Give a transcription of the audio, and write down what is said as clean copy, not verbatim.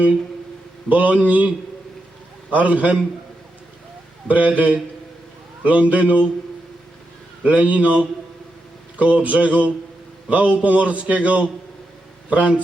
Bolonii, Arnhem, Bredy, Londynu, Lenino, Kołobrzegu, Wału Pomorskiego, Francji.